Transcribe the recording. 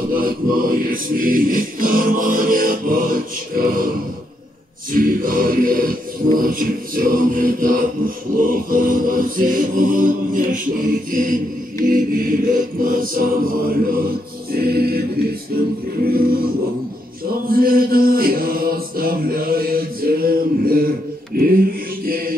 Но если есть в кармане пачка сигарет, значит, все не так уж плохо на сегодняшний день. И билет на самолет с серебристым крылом, что, взлетая, оставляет земле лишь тень.